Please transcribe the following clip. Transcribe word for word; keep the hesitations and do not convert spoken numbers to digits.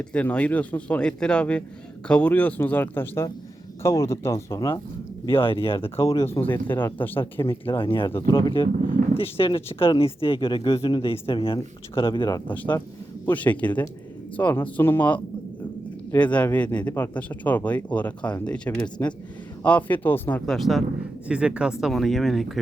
Etlerini ayırıyorsunuz. Sonra etleri abi kavuruyorsunuz arkadaşlar. Kavurduktan sonra bir ayrı yerde kavuruyorsunuz etleri arkadaşlar. Kemikler aynı yerde durabilir. Dişlerini çıkarın isteğe göre, gözünü de istemeyen çıkarabilir arkadaşlar. Bu şekilde. Sonra sunuma rezerve edip arkadaşlar çorbayı olarak halinde içebilirsiniz. Afiyet olsun arkadaşlar. Size Kastamonu Yemeniköy.